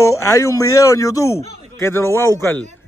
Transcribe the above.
Hay un video en YouTube que te lo voy a buscar.